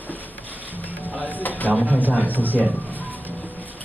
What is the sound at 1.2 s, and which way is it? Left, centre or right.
Speech, left.